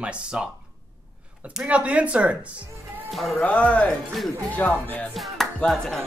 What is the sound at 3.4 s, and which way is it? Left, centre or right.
Speech, centre.